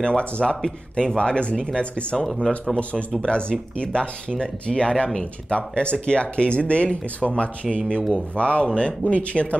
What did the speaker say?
WhatsApp, tem vagas, link na descrição, as melhores promoções do Brasil e da China diariamente, tá? Essa aqui é a case dele, esse formatinho aí meio oval, né? Bonitinha também.